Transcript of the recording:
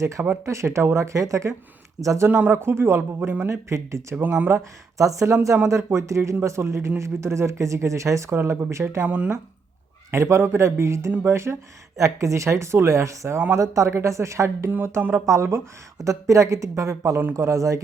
যে খাবারটা সেটা ওরা খেয়ে থাকে, যার জন্য আমরা খুবই অল্প পরিমাণে ফিড দিচ্ছি। এবং আমরা চাচ্ছিলাম যে আমাদের 35 দিন বা 40 দিনের ভিতরে যে KG KG size করা লাগবে, বিষয়টা এমন না। এরপরও প্রায় 20 দিন বয়সে 1 কেজি সাইজ চলে আসছে। আমাদের টার্গেট আছে 60 দিন মতো আমরা পালবো, অর্থাৎ প্রাকৃতিকভাবে পালন করা যায়।